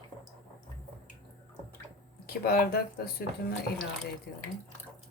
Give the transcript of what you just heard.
2 bardak da sütümü ilave ediyorum.